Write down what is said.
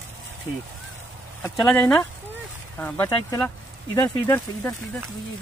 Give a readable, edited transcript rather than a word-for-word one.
ठीक, अब चला जाए ना। हाँ, बचा के चला, इधर से, इधर से, इधर से, इधर से भैया।